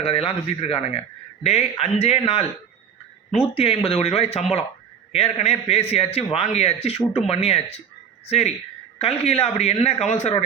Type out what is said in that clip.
கதையெல்லாம் சுற்றிட்டு இருக்கானுங்க. டேய், 5 நாள் 150 கோடி ரூபாய் சம்பளம் ஏற்கனவே பேசியாச்சு, வாங்கியாச்சு, ஷூட்டும் பண்ணியாச்சு. சரி, கல்கியில் அப்படி என்ன கமல் சாரோட